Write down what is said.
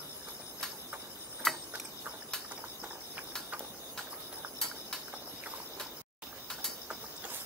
(no speech)